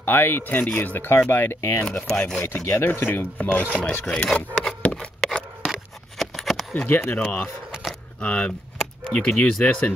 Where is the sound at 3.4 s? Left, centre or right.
Left.